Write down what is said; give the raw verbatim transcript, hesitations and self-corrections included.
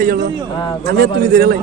আমি আর তুমি ধরে লাই।